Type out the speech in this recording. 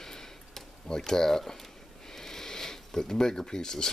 like that. But the bigger pieces.